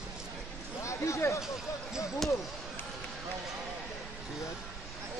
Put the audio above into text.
DJ, you're blue.